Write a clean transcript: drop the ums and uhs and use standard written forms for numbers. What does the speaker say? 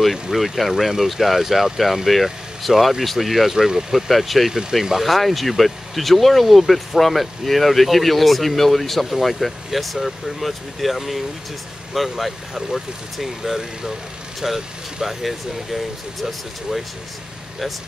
Really kind of ran those guys out down there. So obviously you guys were able to put that Chapin thing behind you, but did you learn a little bit from it? You know, did it give you a little humility, something like that? Yes, sir. Pretty much we did. I mean, we just learned like how to work as a team better, you know, try to keep our heads in the games in tough situations. That's